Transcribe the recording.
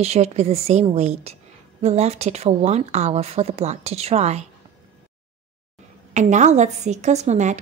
Measured with the same weight. We left it for 1 hour for the block to dry. And now let's see Cosmomat